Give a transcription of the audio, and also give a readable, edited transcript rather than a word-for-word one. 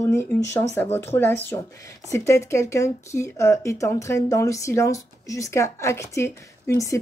Donner une chance à votre relation. C'est peut-être quelqu'un qui est en train, dans le silence, jusqu'à acter une séparation.